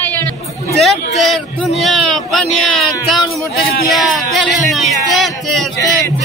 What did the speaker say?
Chair chair ଦୁନିଆ ପାନିଆ, ଚାଉଲ ମୁଠେ ଦିଆ, ଦେଲେ ନାଇଁ, ଚେର୍ ଚେର୍, ଚେର୍।